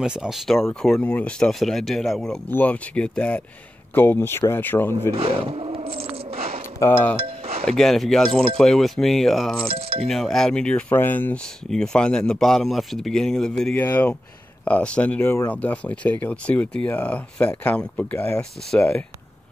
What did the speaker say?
I'll start recording more of the stuff that I did. I would have loved to get that golden scratcher on video. Again, if you guys want to play with me, you know, add me to your friends. You can find that in the bottom left at the beginning of the video. Send it over and I'll definitely take it. Let's see what the fat comic book guy has to say.